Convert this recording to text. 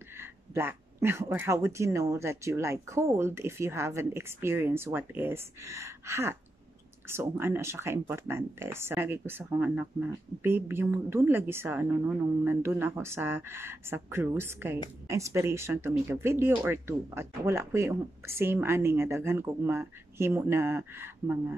black? Or how would you know that you like cold if you haven't experienced what is hot? So, ang ana siya ka-importante. So, lagi ko sa akong anak na, "Babe, yung dun lagi sa ano no, nung nandun ako sa cruise kay inspiration to make a video or two." At wala ko yung same ani nga daghan kog mahimo na mga.